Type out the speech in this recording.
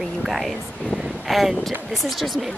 You guys. And this is just an